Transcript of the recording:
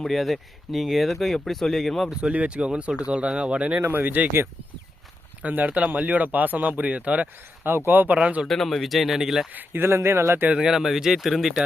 முடியாது, நீங்கள் எதுக்கும் எப்படி சொல்லி வைக்கணுமோ அப்படி சொல்லி வச்சுக்கோங்கன்னு சொல்லிட்டு சொல்கிறாங்க. உடனே நம்ம விஜய்க்கு அந்த இடத்துல மல்லியோட பாசம் தான் புரியுதே தவிர அவ கோவப்படுறான்னு சொல்லிட்டு நம்ம விஜய் நினைக்கல. இதுலேருந்தே நல்லா தெரியுதுங்க நம்ம விஜய் திருந்திட்டார்.